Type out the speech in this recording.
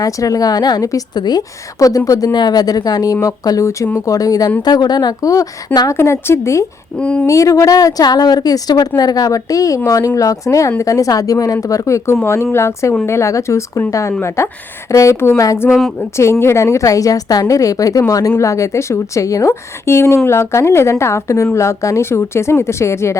న్యాచురల్గా అని అనిపిస్తుంది. పొద్దున్న పొద్దున్నే ఆ వెదర్ కానీ, మొక్కలు చిమ్ముకోవడం ఇదంతా కూడా నాకు నచ్చిద్ది. మీరు కూడా చాలా వరకు ఇష్టపడుతున్నారు కాబట్టి మార్నింగ్ వ్లాగ్స్ని, అందుకని సాధ్యమైనంత వరకు ఎక్కువ మార్నింగ్ వ్లాగ్సే ఉండేలాగా చూసుకుంటా అనమాట. రేపు మ్యాక్సిమం చేంజ్ చేయడానికి ట్రై చేస్తా అండి. రేపు అయితే మార్నింగ్ వ్లాగ్ అయితే షూట్ చెయ్యను, ఈవినింగ్ వ్లాగ్ కానీ లేదంటే ఆఫ్టర్నూన్ వ్లాగ్ కానీ షూట్ చేసి మీతో షేర్ చేయడానికి.